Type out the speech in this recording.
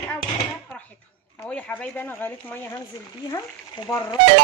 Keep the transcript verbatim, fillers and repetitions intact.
واخده راحتها. اهو يا حبايبي أنا غليت مية هنزل بيها وبره.